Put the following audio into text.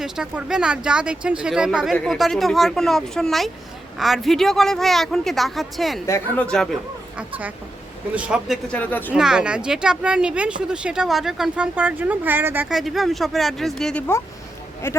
চেষ্টা করবেন, আর যা দেখছেন সেটাই পাবেন, প্রতারিত হওয়ার কোনো অপশন নাই। আর ভিডিও কলে ভাই এখন কি দেখাচ্ছেন? দেখানো যাবে। আচ্ছা, এখন কিন্তু সব দেখতে চাইলে তো না না, যেটা আপনারা নেবেন শুধু সেটা অর্ডার কনফার্ম করার জন্য ভাইয়ারা দেখাই দিবে। আমি শপের অ্যাড্রেস দিয়ে দিব। এটা।